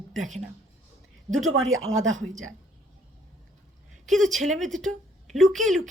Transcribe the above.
দেখে না, দুটো বাড়ি আলাদা হয়ে যায়। কিন্তু ছেলে মেয়ে দুটো লুকিয়ে লুকিয়ে।